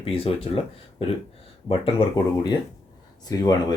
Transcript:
Piece വെച്ചുള്ള ഒരു button വർക്കോട് കൂടിയ സ്ലീവാണ്.